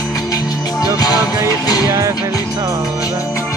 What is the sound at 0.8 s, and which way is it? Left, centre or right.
Music, left.